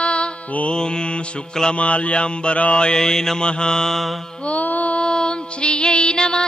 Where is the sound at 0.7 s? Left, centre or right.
Left.